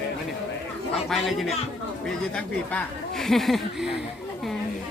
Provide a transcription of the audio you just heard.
เอาไปเลยจีเนี่ยพี่ยืนตั้งพี่ป้า